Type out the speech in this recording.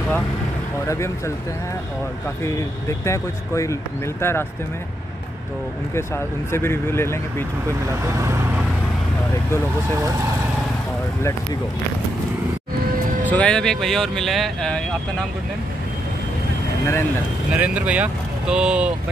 और अभी हम चलते हैं और काफ़ी देखते हैं कुछ कोई मिलता है रास्ते में तो उनके साथ उनसे भी रिव्यू ले लेंगे, बीच में कोई मिला तो, और एक दो लोगों से और let's we go. So guys अभी एक भैया और मिले हैं, आपका नाम, गुड नेम? नरेंद्र। नरेंद्र भैया। तो।